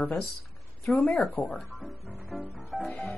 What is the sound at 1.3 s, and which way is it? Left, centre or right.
Speech, left.